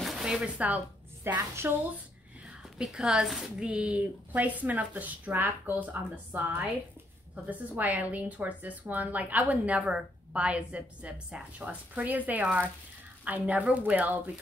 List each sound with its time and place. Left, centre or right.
0.0 s a sound: centre
1.2 s a woman's voice: right
2.8 s speech: centre
3.6 s a woman's voice: centre